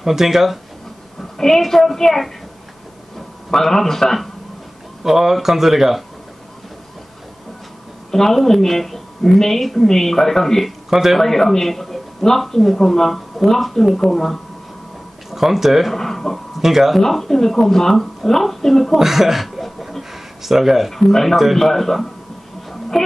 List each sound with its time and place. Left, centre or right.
0.0 s speech: centre
1.4 s a woman's voice: centre
3.4 s a woman's voice: centre
5.0 s speech: centre
8.1 s a woman's voice: centre
10.9 s speech: centre
11.1 s a woman's voice: centre
15.3 s speech: centre
15.9 s a sound: centre
16.5 s speech: centre
17.0 s a woman's voice: centre
18.9 s a sound: centre
20.9 s a woman's voice: centre
22.7 s music: centre